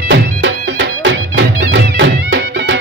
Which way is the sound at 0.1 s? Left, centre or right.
Right.